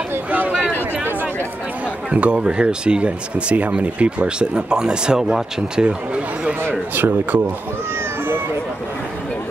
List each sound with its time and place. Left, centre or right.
2.0 s speech: right
7.0 s speech: right